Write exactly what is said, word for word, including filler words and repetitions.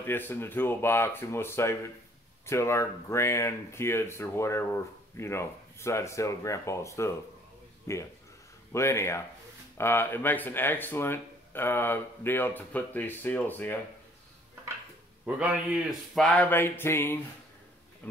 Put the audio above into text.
This in the toolbox and we'll save it till our grandkids or whatever, you know, decide to sell grandpa's stuff. Yeah. Well, anyhow, uh, it makes an excellent uh, deal to put these seals in. We're gonna use five eighteen.